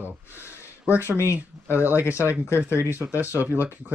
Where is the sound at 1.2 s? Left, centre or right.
Left.